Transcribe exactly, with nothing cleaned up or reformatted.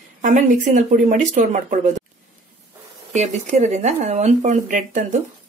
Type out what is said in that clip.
ಆಮೇಲೆ ಮಿಕ್ಸಿನಲ್ಲಿ ಪುಡಿ ಮಾಡಿ ಸ್ಟೋರ್ ಮಾಡ್ಕೊಳ್ಬೋದು. ಈಗ ಬಿಸಿಲಿರೋದ್ರಿಂದ ಒಂದು ಪೌಂಡ್ ಬ್ರೆಡ್ ತಂದು.